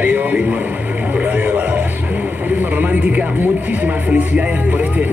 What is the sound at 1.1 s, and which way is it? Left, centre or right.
Music, right.